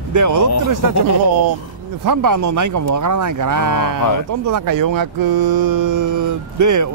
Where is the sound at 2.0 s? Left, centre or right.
Right.